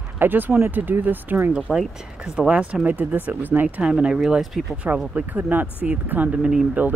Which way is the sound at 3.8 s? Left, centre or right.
Centre.